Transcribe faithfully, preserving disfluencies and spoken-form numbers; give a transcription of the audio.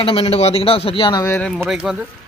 என்னென்னு பார்த்தீங்கன்னா சரியான வேறு முறைக்கு வந்து.